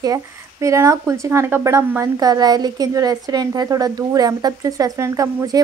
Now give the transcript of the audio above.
है। मेरा ना कुलचे खाने का बड़ा मन कर रहा है, लेकिन जो रेस्टोरेंट है थोड़ा दूर है, मतलब जिस रेस्टोरेंट का मुझे।